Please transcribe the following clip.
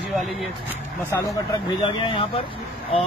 वाले ये मसालों का ट्रक भेजा गया है यहाँ पर। और।